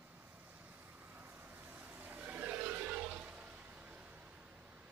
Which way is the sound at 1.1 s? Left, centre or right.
Right.